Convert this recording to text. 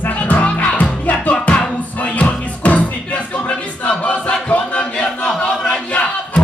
Задрока. Я только у своем искусстве без компромиссного закономерного вранья.